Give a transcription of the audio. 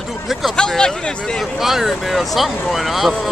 Do pickups there, and there's a fire in there or something going on. I don't know.